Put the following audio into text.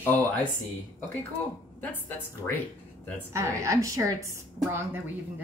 Oh, I see. Okay, cool. That's great. That's great. I'm sure it's wrong that we even